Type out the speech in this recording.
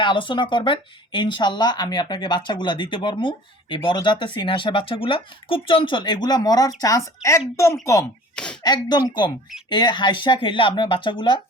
আলোচনা করবেন, ইনশাল্লাহ আমি আপনাকে বাচ্চাগুলা দিতে পারবো। এই বড় জাতের চীনা হাঁসের বাচ্চাগুলা খুব চঞ্চল, এগুলা মরার চান্স একদম কম, একদম কম। এই হাইসা খেললে আপনার বাচ্চাগুলা।